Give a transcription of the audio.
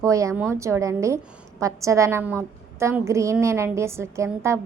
పోయాము. చూడండి, పచ్చదనం మొత్తం గ్రీనేనండి. అసలు ఎంత.